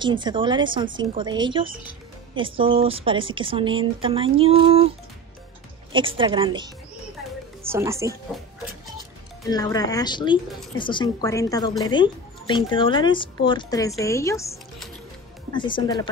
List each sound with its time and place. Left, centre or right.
0.0 s speech: centre
5.9 s speech: centre
9.5 s speech: centre
15.5 s speech: centre